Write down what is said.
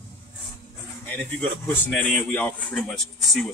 And if you go to pushing that in, we all can pretty much see what's